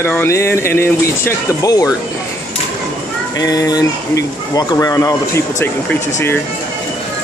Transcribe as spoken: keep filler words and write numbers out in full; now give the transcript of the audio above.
On in, and then we check the board. And let me walk around all the people taking pictures here.